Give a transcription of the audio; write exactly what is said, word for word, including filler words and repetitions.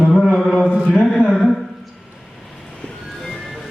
Ömer abi razı. Cüneyt nerede?